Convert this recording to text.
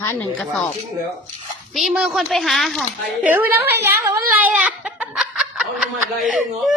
หนึ่งกระสอบ ฝีมือคนไปหาค่ะ ถือไปน้ำพยางแล้วมันไรอ่ะ เอาทำไมไรเนาะ